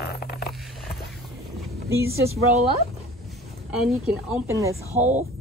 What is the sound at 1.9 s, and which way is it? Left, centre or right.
Speech, centre.